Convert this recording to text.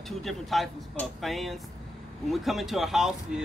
Two different types of fans. When we come into a house,